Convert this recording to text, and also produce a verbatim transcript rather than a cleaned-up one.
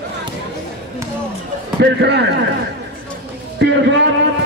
Beltran. Teardrop.